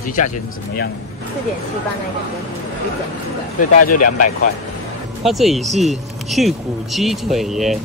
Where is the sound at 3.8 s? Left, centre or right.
Left.